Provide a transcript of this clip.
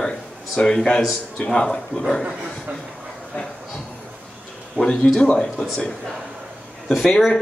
So you guys do not like blueberry. What did you do like? Let's see. The favorite